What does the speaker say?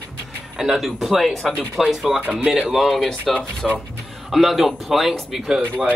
And I do planks. I do planks for like a minute long and stuff. So I'm not doing planks because